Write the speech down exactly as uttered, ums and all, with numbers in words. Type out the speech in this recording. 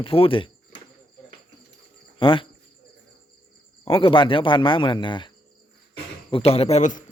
พูดดิ ฮะ อ๋อกับบ้านแถวผ่านมาเหมือนนั้นนะ ลูกต่อได้ไปบ่